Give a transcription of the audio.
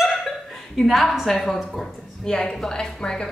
Je nagels zijn gewoon te kort dus. Ja, ik heb wel echt, maar ik heb